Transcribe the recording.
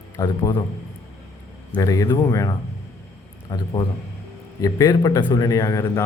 அது போதும். வேறு எதுவும் வேணாம், அது போதும். எப்பேற்பட்ட சூழ்நிலையாக இருந்தாலும்.